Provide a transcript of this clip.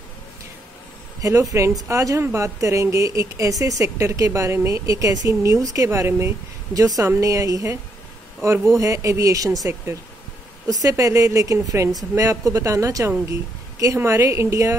Hello friends, आज हम बात करेंगे एक ऐसे सेक्टर के बारे में, एक ऐसी न्यूज़ के बारे में जो सामने आई है और वो है एविएशन सेक्टर। उससे पहले लेकिन फ्रेंड्स, मैं आपको बताना चाहूँगी कि हमारे इंडिया